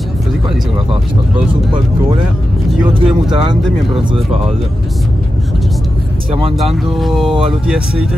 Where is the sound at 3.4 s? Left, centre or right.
Centre.